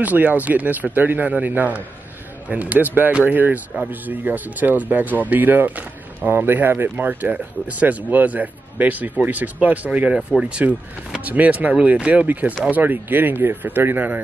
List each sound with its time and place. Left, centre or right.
0.0 s speech: right